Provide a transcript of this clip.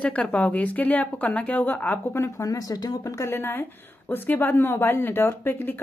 कर पाओगे। इसके लिए आपको करना क्या होगा, आपको अपने फोन में सेटिंग ओपन कर लेना है। उसके बाद मोबाइल नेटवर्क पे क्लिक।